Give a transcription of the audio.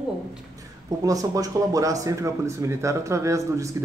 Outro. A população pode colaborar sempre com a Polícia Militar através do Disque.